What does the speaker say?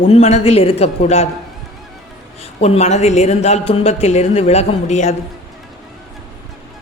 உன் மனதில் இருக்கக்கூடாது. உன் மனதில் இருந்தால் துன்பத்திலிருந்து விலக முடியாது.